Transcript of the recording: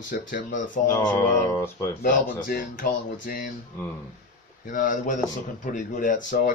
September. The finals are on. It's been Melbourne's in, Collingwood's in. You know, the weather's looking pretty good outside.